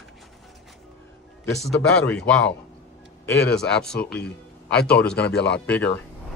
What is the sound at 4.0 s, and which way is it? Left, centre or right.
Speech, left.